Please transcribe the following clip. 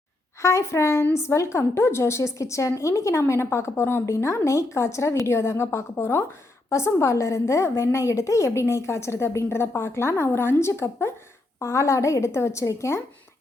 Hi friends, welcome to Joshi's kitchen. இன்றைக்கி நம்ம என்ன பார்க்க போகிறோம் அப்படின்னா நெய் காய்ச்சுற வீடியோ தாங்க பார்க்க போகிறோம். பசும்பாலிருந்து வெண்ணெய் எடுத்து எப்படி நெய் காய்ச்சறது அப்படின்றத பார்க்கலாம். நான் ஒரு 5 கப்பு பாலாடை எடுத்து வச்சுருக்கேன்.